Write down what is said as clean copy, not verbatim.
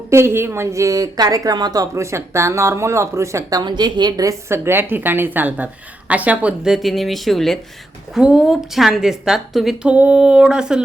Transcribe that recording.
कुठेही म्हणजे कार्यक्रमात वापरू शकता, नॉर्मल वापरू शकता, म्हणजे हे ड्रेस सगळ्या ठिकाणी चालतात. अशा पद्धतीने मी शिवलेत, खूप छान दिसतात. तुम्ही थोडंसं.